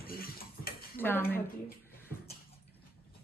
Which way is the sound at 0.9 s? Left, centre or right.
Centre.